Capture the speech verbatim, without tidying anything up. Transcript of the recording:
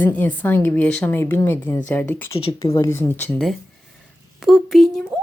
Sizin insan gibi yaşamayı bilmediğiniz yerde küçücük bir valizin içinde. Bu benim.